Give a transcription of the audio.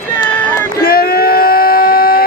Get it!